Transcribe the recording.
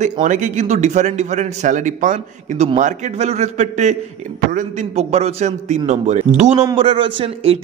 অনেকেই কিন্তু different different salary পান, কিন্তু মার্কেট ভ্যালুর রেসপেক্টে ফ্লোরেন্তিন পোগবা রয়েছেন 3 নম্বরে। 2 নম্বরে রয়েছেন।